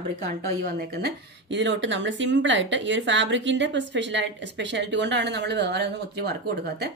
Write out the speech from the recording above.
ഫാബ്രിക്കാണ് കേട്ടോ ഈ വന്നേക്കുന്നത്. ഇതിലോട്ട് നമ്മൾ സിമ്പിളായിട്ട് ഈ ഒരു ഫാബ്രിക്കിന്റെ സ്പെഷ്യാലിറ്റി കൊണ്ടാണ് നമ്മൾ വേറെ ഒന്നും ഒത്തിരി വർക്ക് കൊടുക്കാത്തത്.